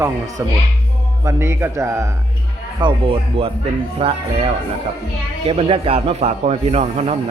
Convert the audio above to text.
ต้องสมุทรวันนี้ก็จะ เข้าโบสถ์บวชเป็นพระแล้วนะครับ เก็บบรรยากาศมาฝากพ่อแม่พี่น้องเขานำ